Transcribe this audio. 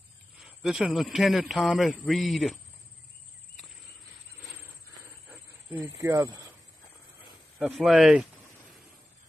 This is Lieutenant Thomas Reed. He got a flag.